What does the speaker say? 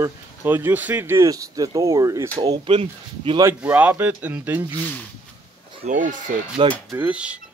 So you see this, the door is open. You like grab it and then you close it like this.